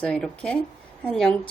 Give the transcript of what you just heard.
이렇게 한